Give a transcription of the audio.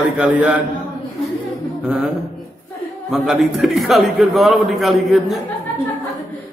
Kalian. Maka itu dikalikeun, kalau dikalikeunnya.